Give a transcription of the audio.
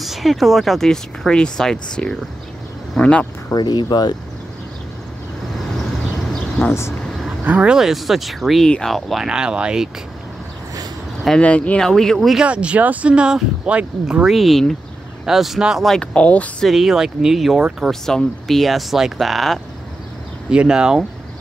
Take a look at these pretty sights here. Or not pretty, but really, it's the tree outline I like. And then, you know, we got just enough, like, green. It's not like all city, like New York or some BS like that. You know?